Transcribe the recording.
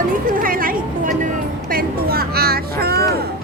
นี่คือไฮไลท์อีกตัวหนึ่งเป็นตัว Archer.